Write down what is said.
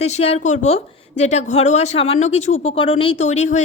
Share করব, যেটা ঘরোয়া সামান্য কিছু উপকরণেই তৈরি হয়ে।